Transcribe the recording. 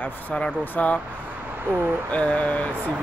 في ساراغوسا و.